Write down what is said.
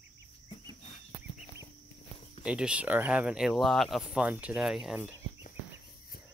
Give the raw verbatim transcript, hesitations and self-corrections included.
They just are having a lot of fun today, and